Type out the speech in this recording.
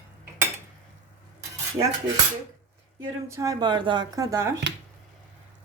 Yaklaşık yarım çay bardağı kadar.